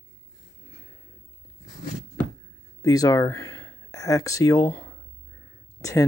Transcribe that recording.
These are axial 10